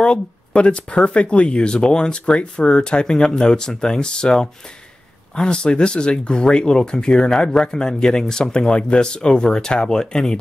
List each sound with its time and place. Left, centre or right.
0.0 s speech: left